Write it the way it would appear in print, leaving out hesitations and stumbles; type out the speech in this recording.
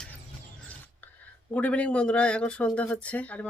Good evening বন্ধুরা, এখন সন্ধ্যা হচ্ছে।